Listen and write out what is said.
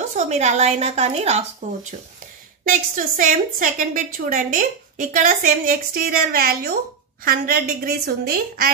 So మీరు అలా అయినా కానీ రాసుకోవచ్చు. Next same second bit చూడండి. ఇక్కడ same exterior value 100 degrees ఉంది.